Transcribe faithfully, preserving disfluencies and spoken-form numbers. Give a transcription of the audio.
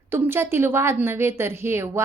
तुमच्यातील वाद नव्हे तर हे.